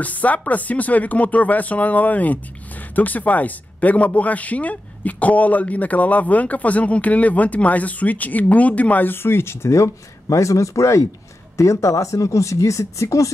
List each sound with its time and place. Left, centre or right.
0.0 s speech: left